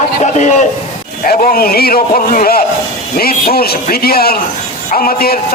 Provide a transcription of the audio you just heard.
দিয়ে এবং নিরপরাধ নির্দোষ বিডিআর আমাদের।